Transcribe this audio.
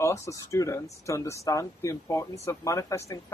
Us as students to understand the importance of manifesting.